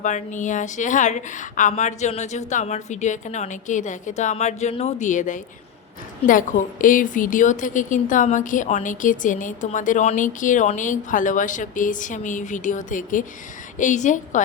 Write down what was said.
আবার নিয়ে আসে। আর আমার জন্য, যেহেতু আমার ভিডিও এখানে অনেকেই দেখে, তো আমার জন্যও দিয়ে দেয়। দেখো, এই ভিডিও থেকে কিন্তু আমাকে অনেকে চেনে, তোমাদের অনেকের অনেক ভালোবাসা পেয়েছি আমি এই ভিডিও থেকে। এই যে।